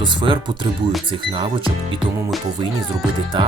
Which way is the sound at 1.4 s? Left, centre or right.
Centre.